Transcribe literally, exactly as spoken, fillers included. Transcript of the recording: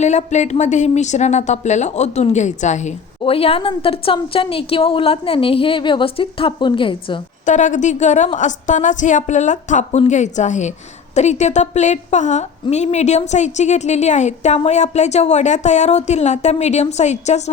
आपल्याला प्लेटमध्ये हे मिश्रण आता आपल्याला ओतून घ्यायचं आहे व यानंतर चमच्याने किंवा उलातण्याने हे व्यवस्थित थापून घ्यायचं. तर अगदी गरम असतानाच हे आपल्याला थापून घ्यायचं आहे. तर इथे आता प्लेट पहा, मी मीडियम साईजची घेतलेली आहे, त्यामुळे आपल्या ज्या वड्या तयार होतील ना त्या मीडियम साईजच्याच.